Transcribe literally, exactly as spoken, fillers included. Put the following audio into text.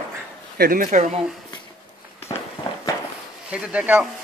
Here, do me a favor, Ramon. Take the deck out.